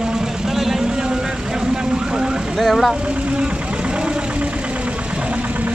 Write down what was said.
ഇന്നലെ എവിടാ?